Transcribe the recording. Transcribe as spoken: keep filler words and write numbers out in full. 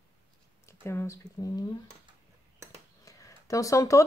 Aqui tem uns pequenininhos. Então, são todos.